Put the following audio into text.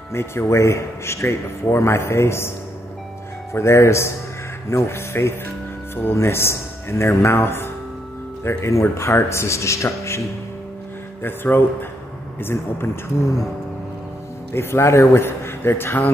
Make your way straight before my face, for there is no faithfulness in their mouth. Their inward parts is destruction. Their throat is an open tomb. They flatter with their tongue.